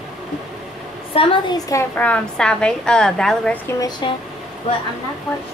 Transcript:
Some of these came from Valley Rescue Mission, but I'm not quite